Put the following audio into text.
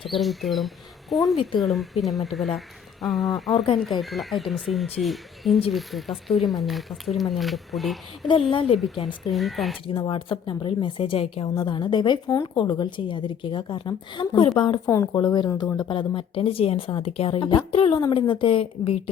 പച്ചക്കറി വിത്തുകളും കൂൺ വിത്തുകളും പിന്നെ മറ്റു പല ഓർഗാനിക്കായിട്ടുള്ള ഐറ്റംസ്, ഇഞ്ചി വിത്ത്, കസ്തൂരി മഞ്ഞൾ, കസ്തൂരി മഞ്ഞളിന്റെ പൊടി, ഇതെല്ലാം ലഭിക്കാൻ സ്ക്രീനിൽ കാണിച്ചിരിക്കുന്ന വാട്സപ്പ് നമ്പറിൽ മെസ്സേജ് അയക്കാവുന്നതാണ്. ദയവായി ഫോൺ കോളുകൾ ചെയ്യാതിരിക്കുക, കാരണം നമുക്ക് ഒരുപാട് ഫോൺ കോൾ വരുന്നത് കൊണ്ട് പലതും അറ്റൻഡ് ചെയ്യാൻ സാധിക്കാറില്ല. ഇത്രയുള്ളൂ നമ്മുടെ ഇന്നത്തെ വീട്ടിൽ.